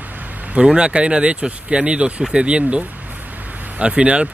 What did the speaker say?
Por una cadena de hechos que han ido sucediendo, al final.